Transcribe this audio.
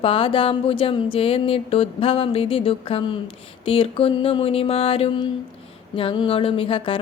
പാദാംബുജം ചേർന്നിട്ടുദ്ഭവമൃതി ദുഃഖം തീർക്കുന്നു മുനിമാരും. ഞങ്ങളുമിഹ.